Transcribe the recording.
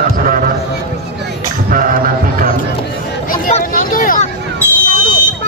Saudara, kita nantikan.